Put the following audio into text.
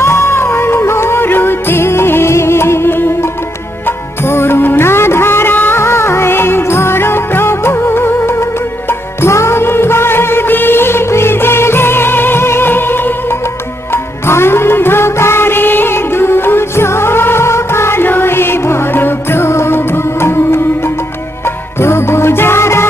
মরুতে করুণা ধারায় ঝড় প্রভু, মঙ্গল দীপ জেলে অন্ধকারে দু চোখ আলোয় ভর প্রভু। তবু যারা।